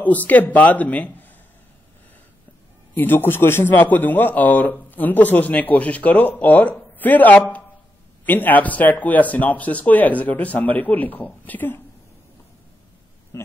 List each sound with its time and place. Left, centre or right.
0.3 s a man's voice: left
2.9 s a man's voice: left
13.3 s speech: left